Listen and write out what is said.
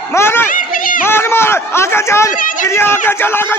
मार मार मार, आगे चल प्रिया, आगे चल, आगे।